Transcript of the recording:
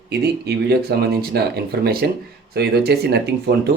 ఇది ఈ వీడియోకి సంబంధించిన ఇన్ఫర్మేషన్. సో ఇది వచ్చేసి నథింగ్ ఫోన్ 2.